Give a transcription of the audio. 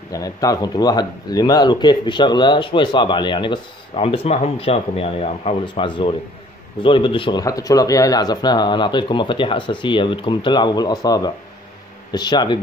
يعني بتعرفوا أنتم الواحد اللي ما له كيف بشغله شوي صعب عليه يعني، بس عم بسمعهم مشانكم يعني، عم حاول اسمع الزوري. الزوري بده شغل، حتى تشولاقية هاي اللي عزفناها أنا اعطيتكم مفاتيح أساسية بدكم تلعبوا بالاصابع. الشعبي.